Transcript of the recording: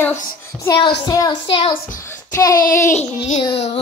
Tails, tails, tails, tails, tails.